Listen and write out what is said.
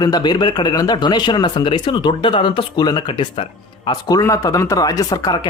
ಬೇರೆ ಬೇರೆ ಕಡೆಗಳಿಂದ ಡೊನೇಷನ್ ಅನ್ನು ಸಂಗ್ರಹಿಸಿ ಒಂದು ದೊಡ್ಡದಾದಂಥ ಸ್ಕೂಲನ್ನು ಕಟ್ಟಿಸ್ತಾರೆ. ಆ ಸ್ಕೂಲನ್ನ ತದನಂತರ ರಾಜ್ಯ ಸರ್ಕಾರಕ್ಕೆ.